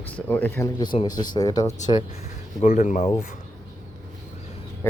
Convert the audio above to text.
ও এখানে কিছু মিস হচ্ছে, এটা হচ্ছে গোল্ডেন মাউভ।